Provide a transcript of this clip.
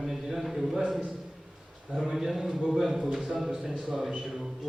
Ділянки у власність громадянину Бобенку Олександру Станіславовичу.